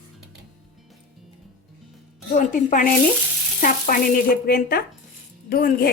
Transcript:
2-3 पाण्याने साफ पाणी निघेपर्यंत धुवून घ्यायचं.